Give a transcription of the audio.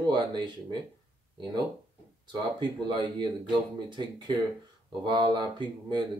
Our nation, man. You know? So our people like, yeah, the government taking care of all our people, man. The